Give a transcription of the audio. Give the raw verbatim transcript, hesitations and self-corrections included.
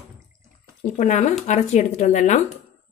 இப்போ நாம் அரைச்சி எடுத்துகிட்டு வந்துடலாம்.